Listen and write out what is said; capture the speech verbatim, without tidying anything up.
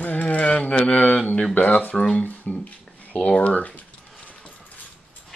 And then a new bathroom floor.